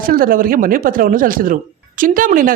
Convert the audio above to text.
ತಹಸೀಲ್ದಾರ್ ಅವರಿಗೆ ಮನವಿ ಪತ್ರವನ್ನು ಸಲ್ಲಿಸಿದರು. ಚಿಂತಾಮಣಿ.